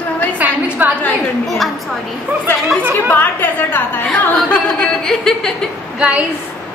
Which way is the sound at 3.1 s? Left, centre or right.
Left.